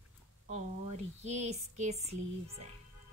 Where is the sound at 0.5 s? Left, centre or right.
Centre.